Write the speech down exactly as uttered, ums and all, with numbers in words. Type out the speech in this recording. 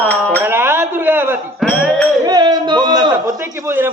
కొడలా దుర్గావతి, బొమ్మంత పొద్దెక్కి పోయిన.